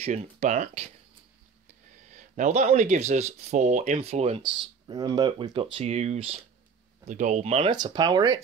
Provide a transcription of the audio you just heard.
Back. Now that only gives us 4 influence. Remember, we've got to use the gold mana to power it.